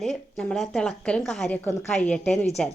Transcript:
നമ്മളെ തിളക്കലും കാര്യമൊക്കെ ഒന്ന് കഴിയട്ടെ എന്ന് വിചാരിച്ചു.